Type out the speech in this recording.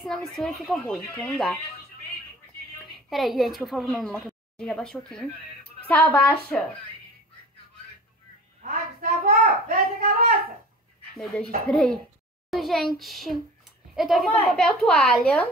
Senão mistura e fica ruim, então não dá. Peraí, gente, que eu falo pro meu irmão que já baixou aqui. Gustavo, abaixa! Ai, Gustavo, vem essa louça! Meu Deus, gente, peraí. Gente, eu tô aqui com papel toalha.